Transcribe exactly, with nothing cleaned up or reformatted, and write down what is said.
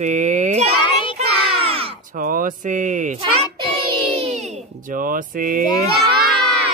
से चरखा, छ से छतरी, ज से। जहाज।